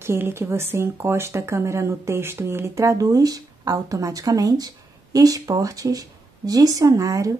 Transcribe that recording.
Aquele que você encosta a câmera no texto e ele traduz automaticamente, esportes, dicionário.